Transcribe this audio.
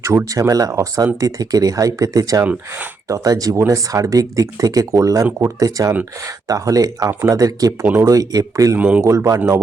ঝুট ঝামেলা অশান্তি থেকে রেহাই পেতে চান তথা জীবনের সার্বিক দিক থেকে কল্যাণ করতে চান, তাহলে আপনাদেরকে 15ই এপ্রিল মঙ্গলবার।